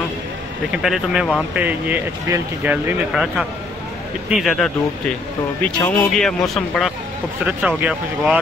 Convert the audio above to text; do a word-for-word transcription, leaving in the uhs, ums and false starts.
लेकिन पहले तो मैं वहाँ पे ये H B L की गैलरी में खड़ा था, इतनी ज़्यादा धूप थी, तो अभी छाँव हो गया, मौसम बड़ा खूबसूरत सा हो गया, खुशगवार।